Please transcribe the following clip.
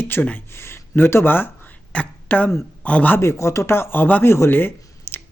কিচ্ছু নাই। নয়তোবা একটা অভাবে কতটা অভাবী হলে।